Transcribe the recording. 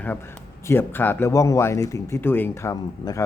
ครับเฉียบขาดและว่องไวในสิ่งที่ตัวเองทำนะครับ